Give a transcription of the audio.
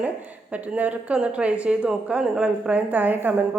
പറ്റുന്നവർക്ക് ഒന്ന് ട്രൈ ചെയ്ത് നോക്കുക. നിങ്ങളുടെ അഭിപ്രായം താഴെ കമൻറ്റ്.